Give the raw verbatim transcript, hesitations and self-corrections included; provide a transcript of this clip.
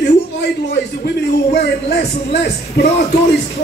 Who idolized the women who were wearing less and less, but our God is.